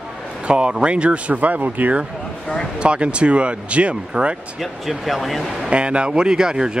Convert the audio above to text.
Called Ranger Survival Gear. Talking to Jim, correct? Yep, Jim Callahan. And what do you got here, Jim?